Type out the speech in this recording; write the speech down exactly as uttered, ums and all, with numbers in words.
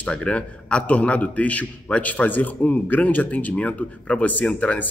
Instagram, a Tornado Têxtil vai te fazer um grande atendimento para você entrar nesse